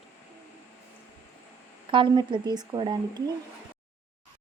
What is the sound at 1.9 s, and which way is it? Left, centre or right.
Speech, centre.